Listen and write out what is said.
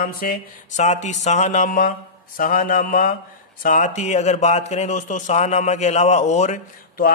से, साथ ही शाहनामा, साथ ही अगर बात करें दोस्तों शाहनामा के अलावा और तो।